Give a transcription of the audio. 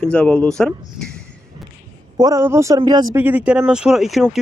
Hepinize bağlı dostlarım. Bu arada dostlarım, biraz bekledikten hemen sonra 2.